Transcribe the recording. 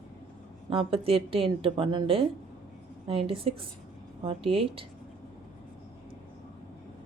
48 into 12, 96, 48.